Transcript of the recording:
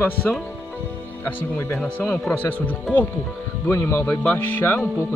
Assim como a hibernação, é um processo onde o corpo do animal vai baixar um pouco.